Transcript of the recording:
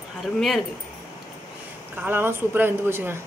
அருமையாக இருக்குது. காளான்லாம் சூப்பராக வெந்து போச்சுங்க.